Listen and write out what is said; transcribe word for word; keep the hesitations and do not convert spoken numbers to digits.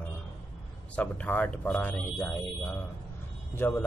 सब ठाट पड़ा रह जाएगा। जब।